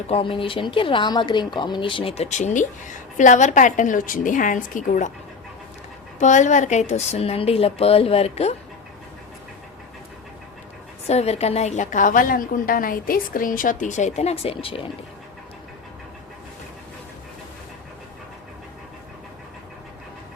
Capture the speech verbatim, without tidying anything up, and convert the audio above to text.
కాంబినేషన్కి Rama green combination అయితే వచ్చింది. ఫ్లవర్ ప్యాటర్న్లో వచ్చింది. హ్యాండ్స్కి కూడా పర్ల్ వర్క్ అయితే వస్తుందండి, ఇలా pearl work. So ఎవరికైనా ఇలా కావాలనుకుంటానైతే స్క్రీన్ షాట్ తీసి అయితే నాకు సెండ్ చేయండి.